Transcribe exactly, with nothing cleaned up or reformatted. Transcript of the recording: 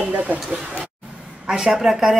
बंद करते. अशा प्रकारे.